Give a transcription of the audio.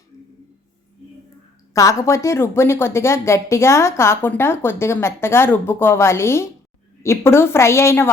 కాకపోతే రుబ్బుని కొద్దిగా గట్టిగా కాకుండా కొద్దిగా మెత్తగా రుబ్బుకోవాలి. ఇప్పుడు ఫ్రై అయిన